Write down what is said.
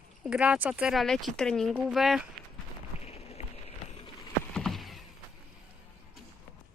Graca terô leci treningòwé.